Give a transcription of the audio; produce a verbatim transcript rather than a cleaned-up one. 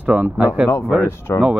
Strong. I have Not- not very strong. No.